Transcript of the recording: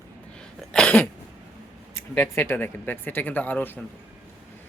Back সাইডটা দেখেন, back সাইডটা কিন্তু আরও সুন্দর।